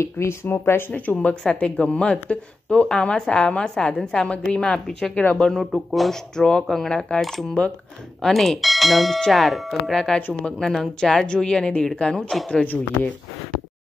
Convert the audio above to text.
21મો પ્રશ્ન, ચુંબક સાથે ગમ્મત. તો આમાં સાધન સામગ્રીમાં આપ્યું છે કે રબરનો ટુકડો, સ્ટ્રો, કંકણાકાર ચુંબક અને નંગ 4. કંકણાકાર ચુંબકના નંગ 4 જોઈએ અને દેડકાનું ચિત્ર જોઈએ.